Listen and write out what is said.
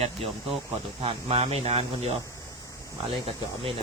ญาติโยมทุกคนทุกท่านมาไม่นานคนเดียว มาเล่นกระเจาะไม่นาน